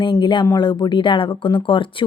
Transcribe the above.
എങ്കിൽ ആ മുളക് പൊടിയുടെ അളവൊക്കെ ഒന്ന് കുറച്ച്.